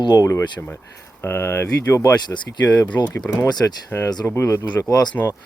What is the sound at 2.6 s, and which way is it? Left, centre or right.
Speech, left.